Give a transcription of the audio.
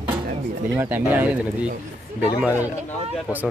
බෙලිමල් තැම්බිලා නේද? මෙතනදී බෙලිමල් පොසොන්.